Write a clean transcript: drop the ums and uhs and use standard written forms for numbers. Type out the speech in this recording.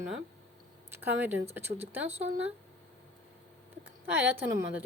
Kameranız açıldıktan sonra bakın hala tanınmadı.